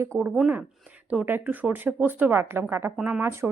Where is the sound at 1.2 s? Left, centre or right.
Right.